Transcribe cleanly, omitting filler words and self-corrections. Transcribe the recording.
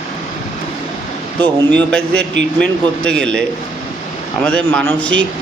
তো হোমিওপ্যাথিতে ট্রিটমেন্ট করতে গেলে আমাদের মানসিক।